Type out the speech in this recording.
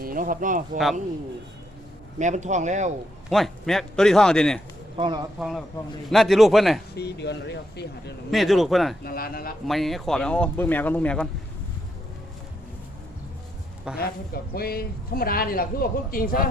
เนาะครับเนาะเพราะ ครับ ว่ามันแม่เป็นท้องแล้ว ห้วยแม่ตัวนี้ท้องจริงนี่ ท้องแล้วครับท้องแล้วท้องได้ น่าจะลูกเพิ่นน่ะ 4 เดือนแล้วครับ4-5 เดือนแล้ว นี่จะลูกเพิ่นน่ะ นั่นละนั่นละ ไม่ขอแม่โอ้เบิ่งแม่ก่อนเบิ่งแม่ก่อน แม่เพิ่นกับคุยธรรมดานี่แหละคือว่าความจริงซะ